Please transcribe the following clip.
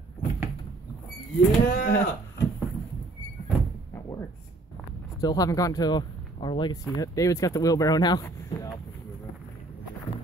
Yeah! That works. Still haven't gotten to our legacy yet. David's got the wheelbarrow now. Yeah, I'll push the wheelbarrow.